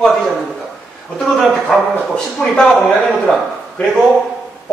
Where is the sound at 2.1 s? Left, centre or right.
Centre.